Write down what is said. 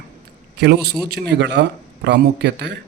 ಕೆಲವು ಸೂಚನೆಗಳ ಪ್ರಾಮುಖ್ಯತೆ.